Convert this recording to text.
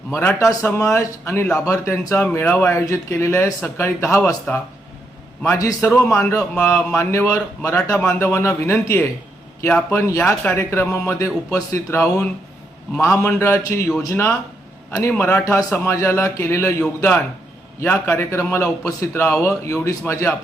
मराठा समाज आणि लाभार्थ्यांचा मेळावा आयोजित केलेला आहे सकाळी 10 वाजता. माझी सर्व मान्यवर मराठा बांधवांना विनंती आहे की आपण या कार्यक्रमामध्ये उपस्थित राहून महामंडळाची योजना आणि मराठा समाजाला केलेलं योगदान या कार्यक्रमाला उपस्थित राहावं, एवढीच माझी.